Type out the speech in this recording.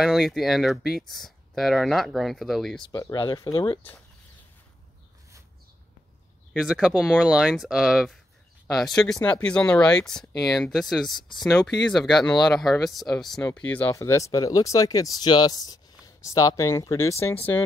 Finally, at the end are beets that are not grown for the leaves, but rather for the root. Here's a couple more lines of sugar snap peas on the right, and this is snow peas. I've gotten a lot of harvests of snow peas off of this, but it looks like it's just stopping producing soon.